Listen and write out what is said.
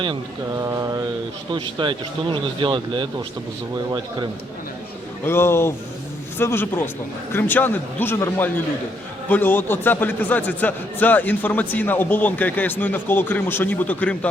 Что считаете, что нужно сделать для этого, чтобы завоевать Крым? Все дуже просто. Кримчани дуже нормальні люди. Оця політизація, ця інформаційна оболонка, яка існує навколо Криму, що нібито Крим там.